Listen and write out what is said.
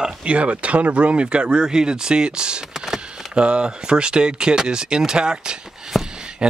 You have a ton of room. You've got rear heated seats. First aid kit is intact. And